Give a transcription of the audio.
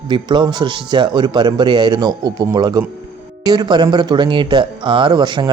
വിപ്ലവം സൃഷ്ടിച്ച ഒരു പരമ്പരയായിരുന്നു ഉപ്പും മുളകും. ഈ ഒരു പരമ്പര തുടങ്ങിയിട്ട് 6 വർഷങ്ങൾ.